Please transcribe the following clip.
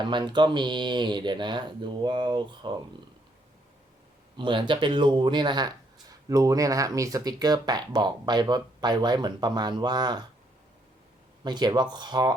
มันก็มีเดี๋ยวนะดูว่า เหมือนจะเป็นรูนี่นะฮะ รูเนี่ยนะฮะ มีสติกเกอร์แปะบอกไปไว้เหมือนประมาณว่า มันเขียนว่า